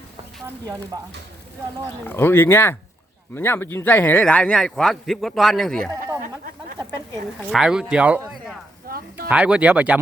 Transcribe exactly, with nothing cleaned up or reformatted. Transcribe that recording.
ตอนเดียวนี่บ่เรือโลนึง เอาอีกเนี่ย มันย่ำไปกินไส้ให้หลายๆเนี่ยขอสิบกว่าตอนยังเสีย ไปต้มมันมันจะเป็นเอ็นข้าง ขายก๋วยเตี๋ยว ขายก๋วยเตี๋ยวประจำ